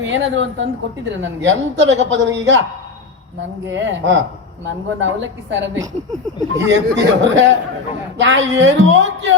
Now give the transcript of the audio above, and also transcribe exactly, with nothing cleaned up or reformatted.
ಏನಾದ್ರು ಒಂದು ತಂದು ಕೊಟ್ಟಿದ್ರೆ ನನ್ಗೆ. ಎಂತ ಬೇಕಪ್ಪ ನಿನಗೀಗ? ನನ್ಗೆ ಹಾ. ನನ್ಗೊಂದು ಅವಲಕ್ಕಿ ಸರ ಬೇಕು. ಏನ್ ದೇವ್ರೇ, ನಾ ಏನೋ.